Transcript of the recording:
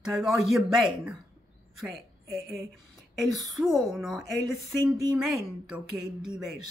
Te voglio bene, cioè è il suono, è il sentimento che è diverso.